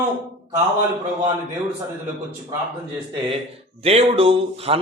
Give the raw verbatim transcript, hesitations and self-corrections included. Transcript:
కావాలి ప్రభు అని దేవుడి సన్నిధిలోకి వచ్చి ప్రార్థన చేస్తే దేవుడు.